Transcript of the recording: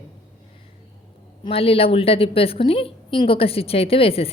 మళ్ళీ ఇలా ఉల్టా తిప్పేసుకుని ఇంకొక స్టిచ్ అయితే వేసేసి.